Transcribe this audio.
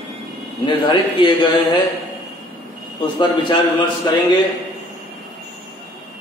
निर्धारित किए गए हैं, उस पर विचार विमर्श करेंगे।